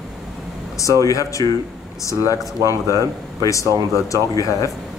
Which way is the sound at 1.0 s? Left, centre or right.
Left.